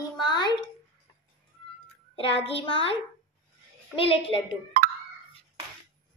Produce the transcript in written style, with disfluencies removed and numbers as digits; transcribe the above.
Malt, ragi malt, millet laddu.